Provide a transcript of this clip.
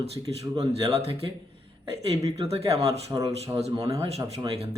বলছি কিশোরগঞ্জ জেলা থেকে। এই বিক্রেতাকে আমার সরল সহজ মনে হয়, সবসময় এখান।